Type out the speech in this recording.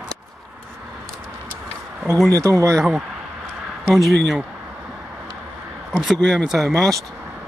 Ogólnie tą wajchą, tą dźwignią obsługujemy cały maszt.